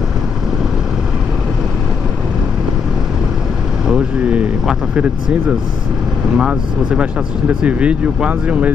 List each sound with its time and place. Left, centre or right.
3.8 s speech: centre
6.3 s speech: centre